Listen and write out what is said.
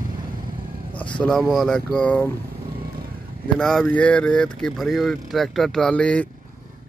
अस्सलामुअलैकुम जनाब, ये रेत की भरी हुई ट्रैक्टर ट्राली।